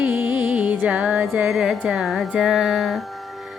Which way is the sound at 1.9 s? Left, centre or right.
Centre.